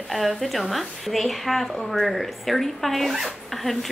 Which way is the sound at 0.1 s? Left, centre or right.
Centre.